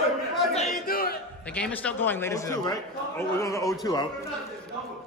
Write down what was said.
That's how you do it. The game is still going, ladies and gentlemen. 0-2, right? Oh, we're going to 0-2 out.